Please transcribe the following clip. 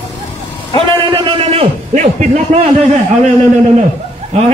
เอาเร็วเร็วเร็วเร็วเร็วเร็วปิดล็อกล้อเลยเอาเร็วเร็วเร็วเร็วเร็วเอา